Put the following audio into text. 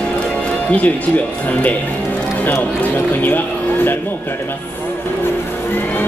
21秒30。なお、田島君にはメダルも贈られます。